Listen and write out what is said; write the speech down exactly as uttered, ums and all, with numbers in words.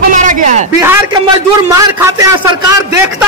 मारा गया है। बिहार के मजदूर मार खाते हैं, सरकार देखता।